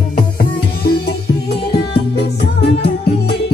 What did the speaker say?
Sayang iki ra bisa lali.